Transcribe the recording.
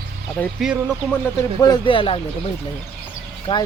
आता हे पेरू नको म्हणलं तरी बळच द्यायला लागले तर बघितलं हे. काय.